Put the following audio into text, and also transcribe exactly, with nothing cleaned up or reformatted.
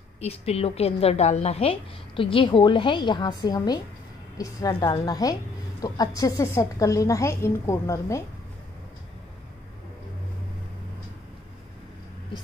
इस पिल्लो के अंदर डालना है। तो ये होल है, यहाँ से हमें इस तरह डालना है। तो अच्छे से सेट कर लेना है इन कॉर्नर में। इस।